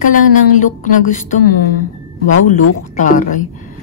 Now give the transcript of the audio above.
Ka lang ng look na gusto mo. Wow, look, taray.